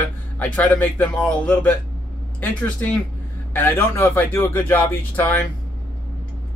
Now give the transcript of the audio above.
I try to make them all a little bit interesting, and I don't know if I do a good job each time.